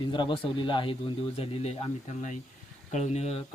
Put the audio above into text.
पिंजरा बसवलेला आहे, 2 दिवस झालेले आहे. आम्ही त्यांनाही कळवणे.